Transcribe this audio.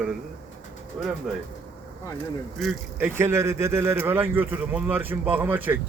Öyle mi dayı? Aynen öyle. Büyük ekeleri, dedeleri falan götürdüm. Onlar için bakıma çektim.